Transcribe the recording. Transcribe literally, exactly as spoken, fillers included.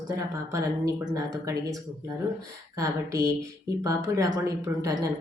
ఆ పాపాలన్నీ కూడా నాతో కడిగేసుకుంటున్నారు. కాబట్టి ఈ పాపాలు రాకుండా ఇప్పుడు ఉంటారని.